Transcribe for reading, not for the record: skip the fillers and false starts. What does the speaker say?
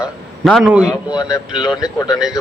నా నువ్వు రాము అనే పిల్లోని కొట్టనీకి.